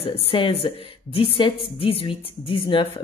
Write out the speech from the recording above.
16, 17, 18, 19,